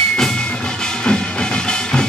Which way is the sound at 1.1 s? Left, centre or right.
Left.